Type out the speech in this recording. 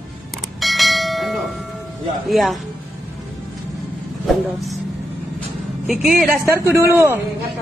Iya. Endorse. Kiki, dasterku dulu.